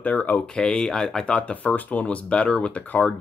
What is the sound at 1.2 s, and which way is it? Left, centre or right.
Speech, left.